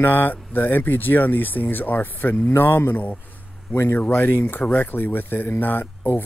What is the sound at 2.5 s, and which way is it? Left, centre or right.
Speech, left.